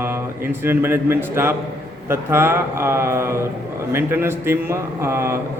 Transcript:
Incident management staff તથા maintenance team.